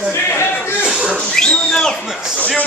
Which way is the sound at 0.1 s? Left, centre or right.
Left.